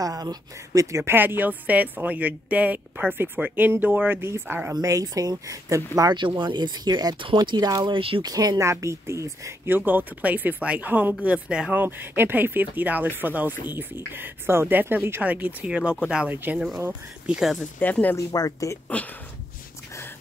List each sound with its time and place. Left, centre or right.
0.0 s speech: right
1.0 s speech: right
4.8 s speech: right
6.1 s speech: right
7.8 s speech: right
8.3 s speech: right
8.5 s speech: right
9.7 s speech: right
11.7 s speech: right
16.5 s speech: centre
18.1 s speech: left